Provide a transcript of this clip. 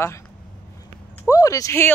Woo, this hill.